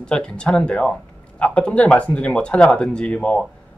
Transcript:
진짜 괜찮은데요. 아까 좀 전에 말씀드린 뭐 찾아가든지 뭐.